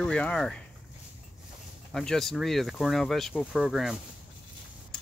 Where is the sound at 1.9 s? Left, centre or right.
Centre.